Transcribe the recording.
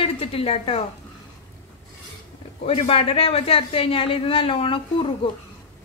എടുത്തിട്ടില്ല കേട്ടോ. ഒരുപാട് റവ ചേർത്ത് കഴിഞ്ഞാൽ ഇത് നല്ലോണം കുറുകും.